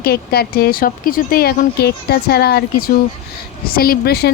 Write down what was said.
Cake কাটে, সব কিছুতেই এখন কেকটা ছাড়া আর কিছু সেলিব্রেশন।